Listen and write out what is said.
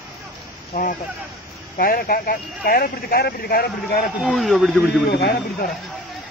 കയറെ പിടിച്ച്, കയറെ പിടിച്ച്, കയറെ പിടിച്ച്, കയറെ പിടിച്ച്. പിടിച്ചു, പിടിച്ചു, പിടിച്ചു. കയറെ പിടിച്ചാ.